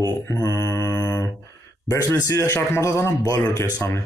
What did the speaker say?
Batsman सीधा shot मारता था ना बॉलर के सामने।